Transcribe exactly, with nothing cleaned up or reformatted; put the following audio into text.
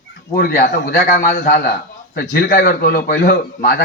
पोरगी. आता उद्या काय माझं झाला तर झील काय करतो, पहिलं माझा.